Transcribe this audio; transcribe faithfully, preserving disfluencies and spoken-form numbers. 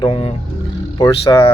Merong Forza.